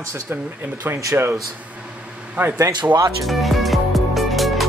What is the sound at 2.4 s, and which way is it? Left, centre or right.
Speech, right.